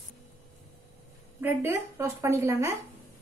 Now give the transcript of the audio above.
Bread roast பண்ணிக்கலாங்க.